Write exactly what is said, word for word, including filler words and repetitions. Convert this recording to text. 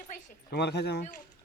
तुम्हाला खायचं मग?